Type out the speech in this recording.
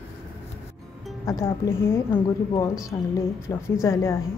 आता आपले हे अंगुरी बॉल्स चांगले फ्लफी झाले आहे.